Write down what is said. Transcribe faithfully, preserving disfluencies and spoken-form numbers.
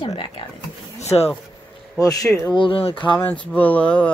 Back out in the So, we'll shoot. We'll do in the comments below.